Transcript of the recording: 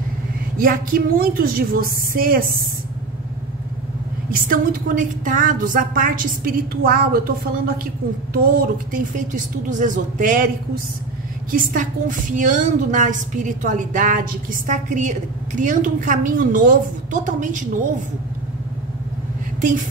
E aqui muitos de vocês estão muito conectados à parte espiritual. Eu estou falando aqui com o touro, que tem feito estudos esotéricos, que está confiando na espiritualidade, que está criando um caminho novo, totalmente novo. Tem